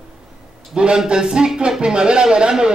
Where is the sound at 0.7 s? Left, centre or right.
Right.